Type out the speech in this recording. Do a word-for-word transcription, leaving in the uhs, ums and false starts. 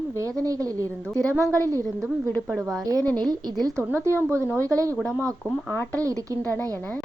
வேதனைகளிலிருந்தும் சிரமங்களிலிருந்தும் விடுபடுவார். ஏனெனில் இதில் தொண்ணூத்தி ஒன்பது நோய்களை குணமாக்கும் ஆற்றல் இருக்கின்றன என.